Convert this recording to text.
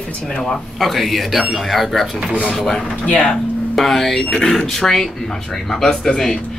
15-minute walk. Okay, yeah, definitely. I'll grab some food on the way. Yeah. My bus doesn't.